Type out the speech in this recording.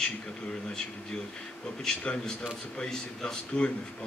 Которые начали делать по почитанию старца Паисия, достойны вполне.